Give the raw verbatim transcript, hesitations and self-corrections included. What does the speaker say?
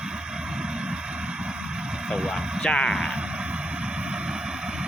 สว่างจ้า